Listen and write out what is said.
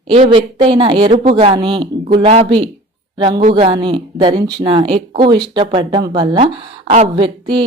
ఏ వ్యక్తి అయినా ఎరుపు కానీ గులాబీ రంగు కానీ ధరించిన ఎక్కువ ఇష్టపడడం వల్ల ఆ వ్యక్తి.